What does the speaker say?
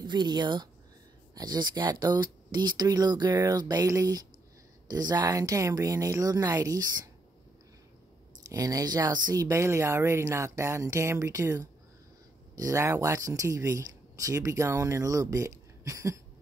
Video. I just got these three little girls, Bailey, Desire, and Tambry, in their little nighties. And as y'all see, Bailey already knocked out, and Tambry too. Desire watching TV. She'll be gone in a little bit.